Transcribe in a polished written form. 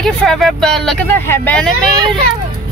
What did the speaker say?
Forever, but look at the headband I made.